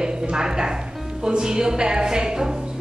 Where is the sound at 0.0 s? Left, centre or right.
Centre.